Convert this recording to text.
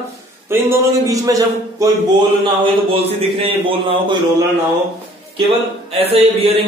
तो इन दोनों के बीच में जब कोई बॉल ना हो, ये तो बॉल सी दिख रहे हैं, बॉल ना हो, कोई रोलर ना हो, केवल ऐसा ये बियरिंग।